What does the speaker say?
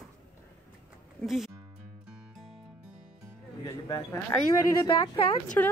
You got your backpack? Are you ready to backpack? Turn